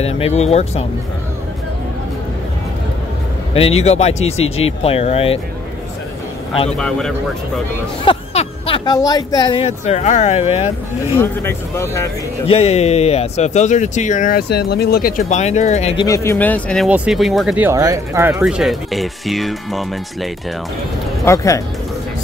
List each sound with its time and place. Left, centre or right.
0.0 s speech: left
3.5 s speech: left
6.8 s speech: centre
8.0 s speech: left
11.1 s speech: centre
12.4 s speech: left
16.1 s speech: centre
21.2 s speech: centre